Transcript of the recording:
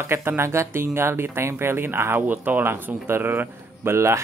Pakai tenaga tinggal ditempelin, auto langsung terbelah.